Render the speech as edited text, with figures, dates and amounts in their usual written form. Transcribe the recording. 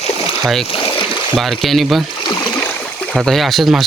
हा एक बारक्यानी पण. आता हे असेच मासे.